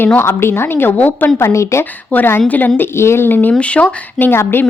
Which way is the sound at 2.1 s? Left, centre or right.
Left.